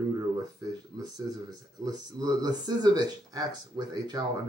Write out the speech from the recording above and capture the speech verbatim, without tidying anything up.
Due to lascivious, lascivious acts with a child under.